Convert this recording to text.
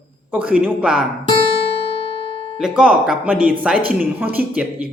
ก็คือนิ้วกลาง แล้วก็กลับมาดีดสายที่ 1 ห้องที่ 7 อีก